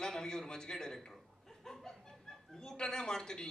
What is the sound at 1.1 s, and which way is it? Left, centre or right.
Chuckle, centre.